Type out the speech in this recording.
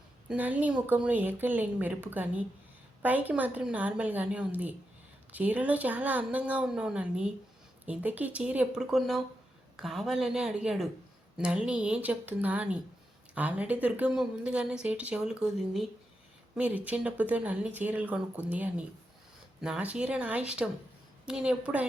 నళిని ముఖంలో ఎక్కడ లేని మెరుపు కానీ పైకి మాత్రం నార్మల్గానే ఉంది. చీరలో చాలా అందంగా ఉన్నావు నళిని, ఇంతకీ చీర ఎప్పుడు కొన్నావు? కావాలనే అడిగాడు నళిని ఏం చెప్తుందా అని. ఆల్రెడీ దుర్గమ్మ ముందుగానే సేటు చెవులు కూదింది, మీరు ఇచ్చిన డబ్బుతో నళిని చీరలు కొనుక్కుంది అని. నా చీర నా ఇష్టం, నేను ఎప్పుడు.